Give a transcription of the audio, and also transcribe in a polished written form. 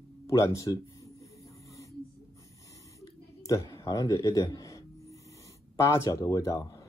不难吃。对，好像有点八角的味道。